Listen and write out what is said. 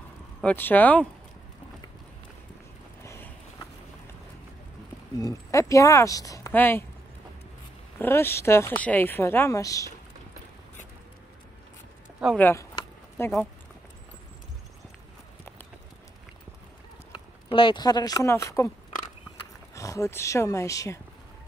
Goed zo. Heb je haast? Hey. Rustig eens even, dames. Oh, daar. Denk al. Leed, ga er eens vanaf. Kom. Goed zo, meisje.